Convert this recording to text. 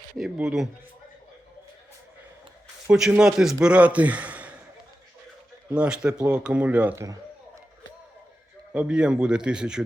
І буду починати збирати наш теплоакумулятор. Об'єм буде 1000.